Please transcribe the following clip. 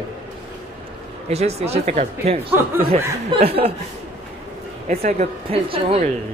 It's just like a pinch. It's like a pinch only.